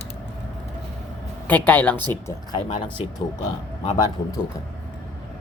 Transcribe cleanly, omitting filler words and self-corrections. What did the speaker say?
ใกล้ๆรังสิตใครมารังสิตถูกก็มาบ้านผมถูกครับ